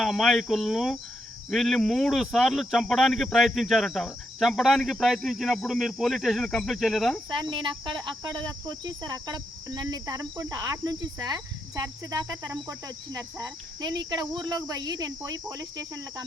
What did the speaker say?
అమాయకులను వీళ్ళని 3 సార్లు చంపడానికి ప్రయత్నించారట. చంపడానికి ప్రయత్నించినప్పుడు మీరు police station complaint చేయలేదా? సార్ నేను అక్కడ దాకా వచ్చి సార్, అక్కడ నన్ను తరుముకుంటూ ఆట నుంచి సార్ చర్చ్ దాకా తరుముకుంటూ వచ్చినారు సార్. నేను ఇక్కడ ఊర్లోకి పోయి నేను పోయి పోలీస్ స్టేషన్లో.